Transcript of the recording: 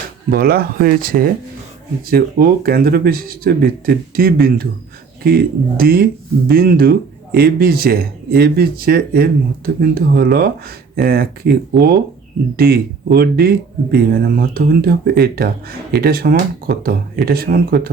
বলা হয়েছে যে ও কেন্দ্র বিশিষ্ট বৃত্তের ডি বিন্দু কি ডি বিন্দু ABJ এর মধ্যবিন্দু হলো কি OD B, মানে মধ্যবিন্দু হবে এটা, এটা সমান কত, এটা সমান কত?